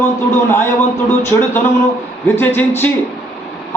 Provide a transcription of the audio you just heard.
న్యాయవంతుడు, చెడుతనమును విత్యజించి.